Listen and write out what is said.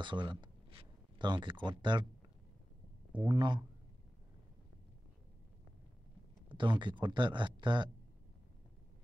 Sobrando. Tengo que cortar uno, tengo que cortar hasta.